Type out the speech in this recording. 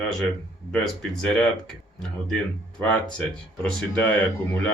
Навіть без підзарядки на годин 20 просідає акумулятор.